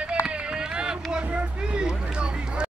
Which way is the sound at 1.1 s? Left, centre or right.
Right.